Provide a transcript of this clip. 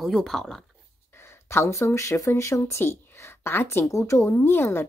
后又跑了。唐僧十分生气，把紧箍咒念了。